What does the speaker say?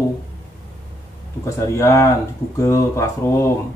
Tugas harian di Google Classroom.